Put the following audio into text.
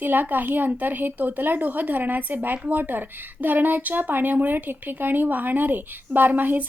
काही अंतर हे तोतलाडोह धरणाचे बॅकवॉटर धरणाच्या पाण्यामुळे ठिकठिकाणी वाहणारे बारमाही.